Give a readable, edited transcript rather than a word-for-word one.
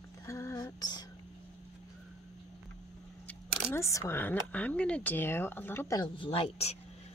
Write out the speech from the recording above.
That. On this one, I'm going to do a little bit of light.